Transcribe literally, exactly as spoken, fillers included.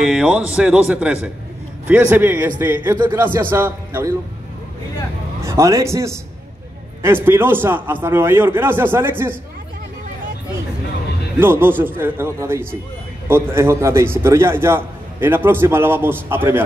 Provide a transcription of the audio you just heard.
once, doce, trece. Fíjense bien, este, esto es gracias a Gabriel, Alexis Espinosa hasta Nueva York. Gracias, Alexis. No, no sé usted, es otra Daisy. Otra, es otra Daisy, pero ya, ya en la próxima la vamos a premiar.